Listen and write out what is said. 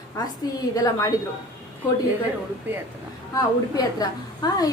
ಆಸ್ತಿ ಇದೆಲ್ಲ ಮಾಡಿದ್ರು, ಕೋಟಿ. ಉಡುಪಿ ಹತ್ರ. ಹಾಂ, ಉಡುಪಿ ಹತ್ರ.